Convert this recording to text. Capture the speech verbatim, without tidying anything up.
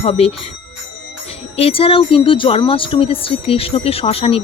হবে। এছাড়াও কিন্তু জন্মাষ্টমীতে শ্রীকৃষ্ণকে শ্মশানে।